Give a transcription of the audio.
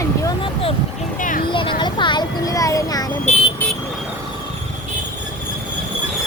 ഇല്ല, ഞങ്ങള് പാലത്തുള്ളി വാഴ ഞാനും.